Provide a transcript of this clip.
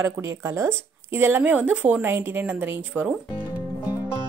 வரக்கூடிய கலர்ஸ். இது எல்லாமே வந்து 499 அந்த ரேஞ்ச் வரும்.